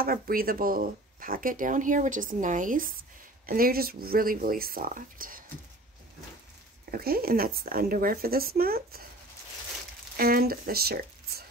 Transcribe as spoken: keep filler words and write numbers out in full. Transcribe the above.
Have a breathable pocket down here, which is nice, and they're just really, really soft. Okay, and that's the underwear for this month and the shirts.